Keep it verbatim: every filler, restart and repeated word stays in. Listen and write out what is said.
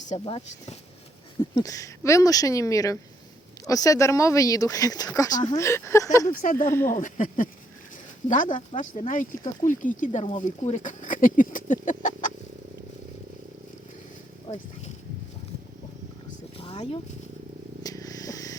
Бачите? Вимушені міри. Оце дармове їду, як то кажуть. Ага, в тебе все дармове. Да-да, бачите, навіть ті какульки, і ті дармові, кури какають. Ось так. Просипаю.